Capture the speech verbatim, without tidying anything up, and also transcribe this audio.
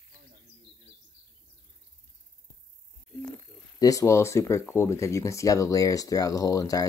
This wall is super cool because you can see all the layers throughout the whole entire